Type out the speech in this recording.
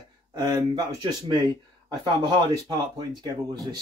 That was just me. I found the hardest part putting together was this